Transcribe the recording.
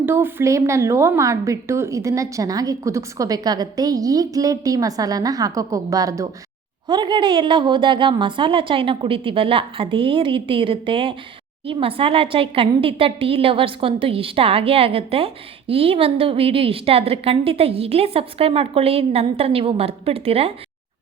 ಫ್ಲೇಮ್ನ low ಮಾಡಿಬಿಟ್ಟು ಇದನ್ನು ಚೆನ್ನಾಗಿ ಕುದಿಸ್ಕೋಬೇಕಾಗತ್ತೆ. ಈಗಲೇ ಟೀ ಮಸಾಲಾನ ಹಾಕೋಕೆ ಹೋಗಬಾರ್ದು. ಹೊರಗಡೆ ಎಲ್ಲ ಹೋದಾಗ ಮಸಾಲ ಚಾಯ್ನ ಕುಡಿತೀವಲ್ಲ, ಅದೇ ರೀತಿ ಇರುತ್ತೆ. ಈ ಮಸಾಲ ಚಾಯ್ ಖಂಡಿತ ಟೀ ಲವರ್ಸ್ಗಂತೂ ಇಷ್ಟ ಆಗೇ ಆಗುತ್ತೆ. ಈ ಒಂದು ವಿಡಿಯೋ ಇಷ್ಟ ಆದರೆ ಖಂಡಿತ ಈಗಲೇ ಸಬ್ಸ್ಕ್ರೈಬ್ ಮಾಡ್ಕೊಳ್ಳಿ, ನಂತರ ನೀವು ಮರ್ತ್ಬಿಡ್ತೀರ.